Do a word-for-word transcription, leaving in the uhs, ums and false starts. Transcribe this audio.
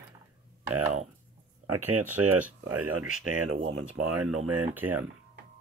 Now, I can't say I, I understand a woman's mind. No man can.